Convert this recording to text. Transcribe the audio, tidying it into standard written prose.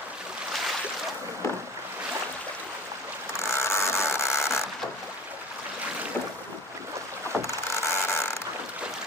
(no speech)